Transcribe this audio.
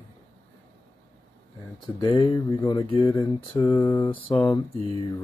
And today we're going to get into some